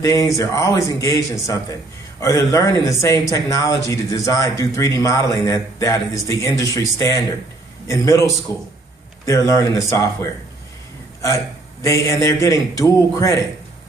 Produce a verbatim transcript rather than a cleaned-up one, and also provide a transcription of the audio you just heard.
Things. They're always engaged in something. Or they're learning the same technology to design, do three D modeling that, that is the industry standard. In middle school, they're learning the software. Uh, they and they're getting dual credit.